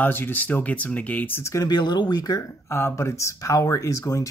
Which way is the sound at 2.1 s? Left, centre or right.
Left.